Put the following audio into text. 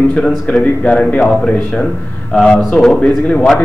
Insurance Credit Guarantee Operation. So basically what